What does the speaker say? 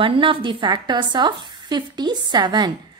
One of the factors of 57.